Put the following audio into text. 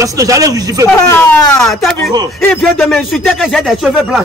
Sinon, j'allais vous gifler. Ah, t'as vu? Il vient de m'insulter que j'ai des cheveux blancs.